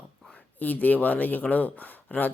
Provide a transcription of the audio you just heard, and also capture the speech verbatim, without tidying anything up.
ಈ ದೇವಾಲಯಗಳು.